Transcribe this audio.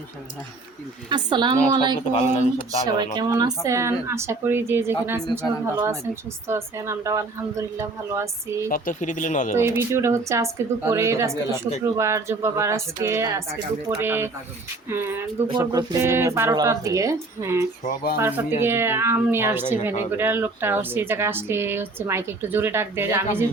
আসসালামু আলাইকুম, সবাই কেমন আছেন? আশা করি যে যেখানে আছেন সবাই ভালো আছেন, সুস্থ আছেন। আমরাও আলহামদুলিল্লাহ ভালো আছি। সব তো ফিরে দিলে নেওয়া যাবে তো এই ভিডিওটা হচ্ছে আজকে দুপুরের, আজকে তো শুক্রবার, জুম্মাবার। আজকে দুপুরে, দুপুর বলতে 12টার দিকে, হ্যাঁ 12টার দিকে আম নিয়ে আসছে ভ্যানে করে। লোকটা হচ্ছে এই জায়গায় আসলে হচ্ছে মাইকে একটু জোরে ডাক দেয়। আমি যে